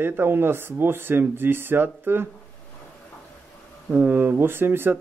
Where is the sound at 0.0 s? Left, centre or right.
Right.